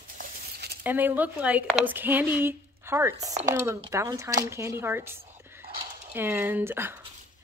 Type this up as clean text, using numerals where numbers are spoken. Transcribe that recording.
And they look like those candy hearts, you know, the Valentine candy hearts. And